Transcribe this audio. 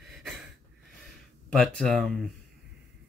But